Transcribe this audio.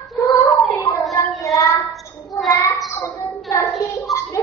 终于等到你了，你不来，我就不小心。